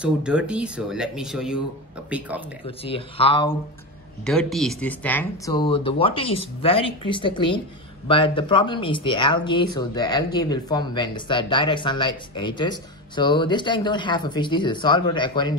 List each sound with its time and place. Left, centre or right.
0.0 s speech: centre
2.6 s speech: centre
4.3 s speech: centre